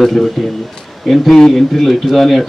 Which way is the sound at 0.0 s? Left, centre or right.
Centre.